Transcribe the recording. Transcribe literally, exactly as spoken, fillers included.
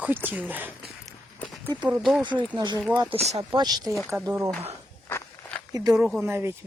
Хотіли. І продовжують наживатися. Бачите, яка дорога. І дорогу навіть.